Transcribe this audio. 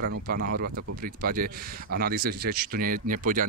Pána Horvátha, po prípade analýzy, či tu nepôjde.